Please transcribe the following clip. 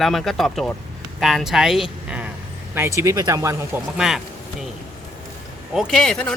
แล้วมันก็ตอบโจทย์การใช้ ในชีวิตประจำวันของผมมากๆ นี่ โอเคถนน